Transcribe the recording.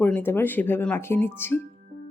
করে নিতে পারে সেভাবে মাখিয়ে নিচ্ছি।